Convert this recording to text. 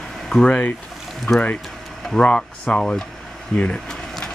Great, great, rock solid unit.